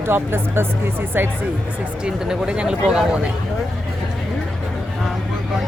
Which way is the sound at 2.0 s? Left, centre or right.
Centre.